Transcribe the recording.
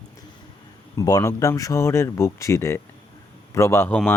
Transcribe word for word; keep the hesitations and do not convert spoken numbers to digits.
বনগ্রাম শহরের বুক চিরে প্রবাহমান।